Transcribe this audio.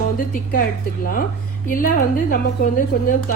வந்து திக்காக எடுத்துக்கலாம். இல்லை வந்து நமக்கு வந்து கொஞ்சம்